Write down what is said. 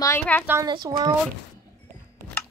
Minecraft on this world.